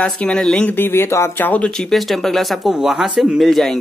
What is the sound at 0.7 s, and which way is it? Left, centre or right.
Speech, left.